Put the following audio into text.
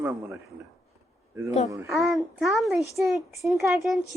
Ben buna şimdi? Ne zaman konuşacağım? Aa, tamam da işte senin karakterin.